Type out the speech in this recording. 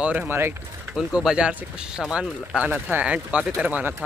और हमारा एक उनको बाज़ार से कुछ सामान लाना था एंड कॉपी करवाना था।